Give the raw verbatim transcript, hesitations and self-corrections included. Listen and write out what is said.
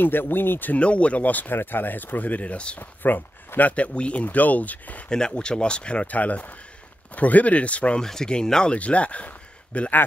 That we need to know what Allah subhanahu wa ta'ala has prohibited us from. Not that we indulge in that which Allah subhanahu wa ta'ala prohibited us from to gain knowledge. La. Bil.